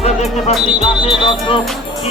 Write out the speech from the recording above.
দেখতে পাচ্ছি গাছে দর্শক।